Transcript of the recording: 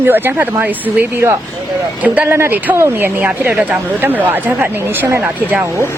မျိုးအကြမ်းဖက်သမားတွေစုဝေးပြီးတော့လူသတ်လက်နက်တွေထုတ်လုပ်နေတဲ့နေရာဖြစ်တဲ့အတွက်ကြောင့်မလို့တပ်မတော်ကအကြမ်းဖက်နှိမ်နင်းရှင်းလင်းတာဖြစ်ကြောင်းကို။